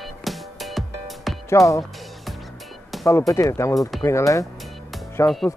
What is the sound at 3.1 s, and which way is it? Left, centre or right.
Speech, left.